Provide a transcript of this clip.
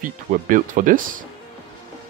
Feet were built for this.